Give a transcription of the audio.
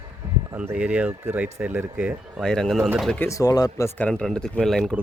அந்த ஏரியாவுக்கு ரைட் சைடில் இருக்குது. வயர் அங்கேருந்து வந்துட்டுருக்கு. Solar plus current ரெண்டுத்துக்குமே லைன்.